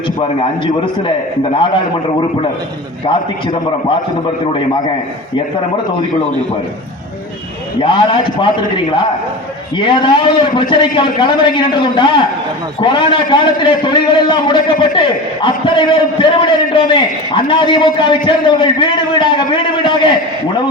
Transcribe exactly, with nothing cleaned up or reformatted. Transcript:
பாருங்க, அஞ்சு வருஷத்துல இந்த நாடாளுமன்ற உறுப்பினர் கார்த்தி சிதம்பரம், ப சிதம்பரத்தினுடைய மகன் எத்தனை முறை தொகுதிக்குள்ள வந்திருப்பாரு? யாராச்சும் பார்த்திருக்கிறீங்களா? ஏதாவது ஒரு பிரச்சனைக்கு அவர் களமிறங்கி நின்றதுண்டா? கொரோனா காலத்திலே தொழில்கள் எல்லாம் முடக்கப்பட்டு அத்தனை பேரும் தெருவிலே நின்றோமே. அதிமுகவை சேர்ந்தவர்கள் வீடு வீடாக வீடு வீடாக உணவு.